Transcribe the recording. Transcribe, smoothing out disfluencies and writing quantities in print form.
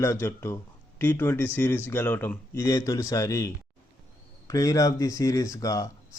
జట్టు T20 series గెలవటం ఇదే తొలిసారి. Player of the సిరీస్గా.